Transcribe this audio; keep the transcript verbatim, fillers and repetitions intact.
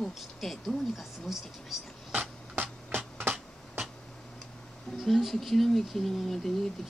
を切ってどうにか過ごしてきました。なんせ気の身気のままで逃げてき。